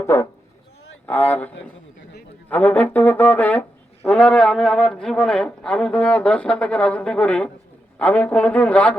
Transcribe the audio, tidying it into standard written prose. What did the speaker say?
আর আমি ব্যক্তিগতভাবে ওনারে আমি আমার জীবনে, আমি 2010 সাল থেকে রাজনীতি করি, আমি কোনোদিন রাগ।